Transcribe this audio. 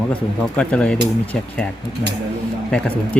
วกระสุนเขาก็จะเลยดูมีแฉกๆนิดนึงแต่กระสุนจริง